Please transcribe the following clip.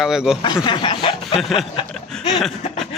Wego.